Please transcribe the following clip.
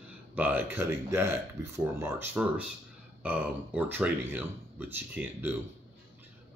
by cutting Dak before March 1st, or trading him, which you can't do.